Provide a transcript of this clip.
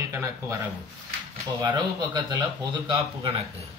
கணக்கு வரவு. இப்போ வரவு பக்கத்தில் பொது காப்பு கணக்கு.